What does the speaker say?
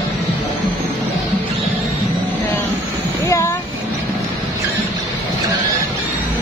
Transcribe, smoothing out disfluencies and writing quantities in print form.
Iya.